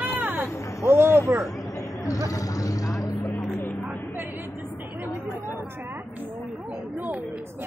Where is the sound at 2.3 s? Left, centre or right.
Left.